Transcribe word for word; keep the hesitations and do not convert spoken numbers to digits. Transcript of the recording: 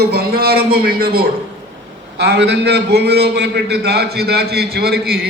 బంగారము మింగగోడు. ఆ విధంగా భూమి లోపల పెట్టి దాచి దాచి చివరికి.